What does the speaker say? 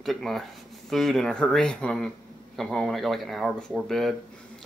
Cook my food in a hurry when I come home and I got like an hour before bed.